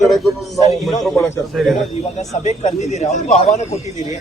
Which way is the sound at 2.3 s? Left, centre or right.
Left.